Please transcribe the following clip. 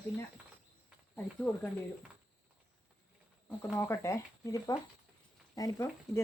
പിന്നെ അടിച്ചു കൊടുക്കേണ്ടി വരും. നമുക്ക് നോക്കട്ടെ. ഇതിപ്പോൾ ഞാനിപ്പോൾ ഇത്.